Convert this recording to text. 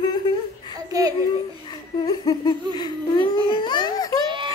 Okay.